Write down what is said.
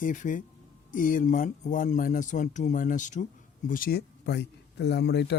F এ এর মান 1 -1 2 -2 বসিয়ে পাই। তাহলে আমরা এটা।